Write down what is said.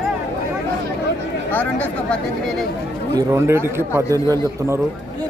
ఈ రెండింటికి 18,000 చెప్తున్నారు.